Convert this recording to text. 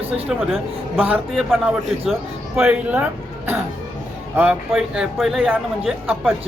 63मध्ये भारतीय बनावटीचं पहिलं यान म्हणजे अपाचे.